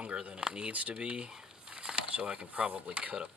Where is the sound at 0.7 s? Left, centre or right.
Right.